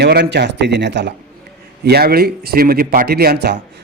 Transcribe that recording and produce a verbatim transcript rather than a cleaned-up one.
मान्यवरांच्या हस्ते देण्यात आला. यावेळी श्रीमती पाटील यांचा.